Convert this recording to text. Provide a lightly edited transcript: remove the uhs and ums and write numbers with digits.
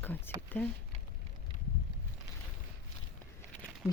Цвіте.